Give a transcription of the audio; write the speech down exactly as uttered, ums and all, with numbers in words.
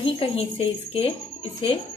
कहीं कहीं से इसके इसे।